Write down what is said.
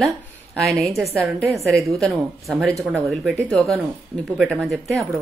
ఆయన ఏం చేస్తాడంటే, సరే దూతను సంహరించకుండా వదిలిపెట్టి తోకను నిప్పు పెట్టమని చెప్తే అప్పుడు.